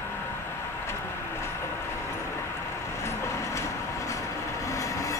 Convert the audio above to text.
(no speech)